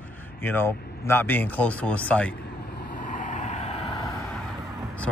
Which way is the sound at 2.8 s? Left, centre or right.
Left.